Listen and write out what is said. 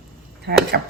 ทานกับ